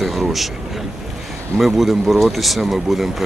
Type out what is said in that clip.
Гроші. Ми будемо боротися, ми будемо.